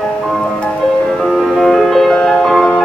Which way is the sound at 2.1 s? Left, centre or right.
Left.